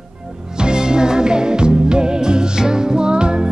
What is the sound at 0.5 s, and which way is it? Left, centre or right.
Music, centre.